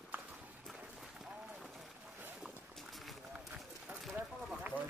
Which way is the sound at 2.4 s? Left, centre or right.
Centre.